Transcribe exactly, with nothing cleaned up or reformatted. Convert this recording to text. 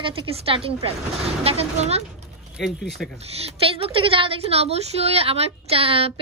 টাকা থেকে starting price. দেখেন তো মামা, এই তিরিশ টাকা। ফেসবুক থেকে যারা দেখছেন অবশ্যই আমার।